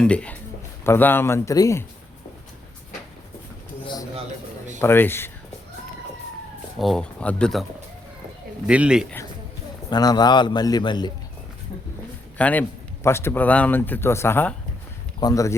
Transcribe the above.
అండి ప్రధానమంత్రి ప్రవేశ్. ఓ అద్భుతం. ఢిల్లీ మనం రావాలి మళ్ళీ మళ్ళీ. కానీ ఫస్ట్ ప్రధానమంత్రితో సహా కొందరు.